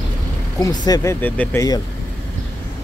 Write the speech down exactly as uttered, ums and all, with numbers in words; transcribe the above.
Cum se vede de pe el.